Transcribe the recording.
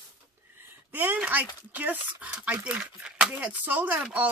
Then I think they had sold out of all.